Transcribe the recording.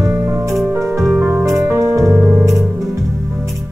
(no speech)